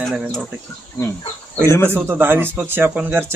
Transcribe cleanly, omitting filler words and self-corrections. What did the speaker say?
99%. पहिले कसं होतं, 10-20 पक्षी आपण घरच्या.